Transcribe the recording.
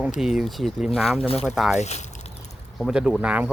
บางทีฉีดริมน้ำจะไม่ค่อยตาย เพราะมันจะดูดน้ำเข้า